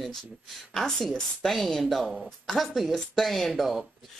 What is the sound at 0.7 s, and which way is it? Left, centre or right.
A woman's voice, centre.